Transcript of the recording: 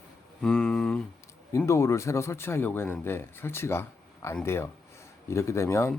윈도우를 새로 설치하려고 했는데 설치가 안 돼요. 이렇게 되면.